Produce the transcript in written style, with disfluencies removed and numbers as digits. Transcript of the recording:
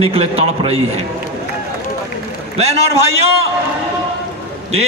के लिए तड़प रही है। बहनों और भाइयों,